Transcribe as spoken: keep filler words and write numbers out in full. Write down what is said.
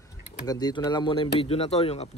Hanggang dito na lang muna yung video na to, yung update.